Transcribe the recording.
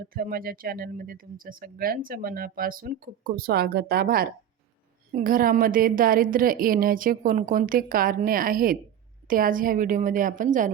माझ्या चॅनलमध्ये तुमचं सगळ्यांचं मनापासून खूप खूप स्वागत, आभार. घरामध्ये दारिद्र्य येण्याचे कोणकोणते कारणे आहेत ते आज ह्या व्हिडिओमध्ये आपण जाणून.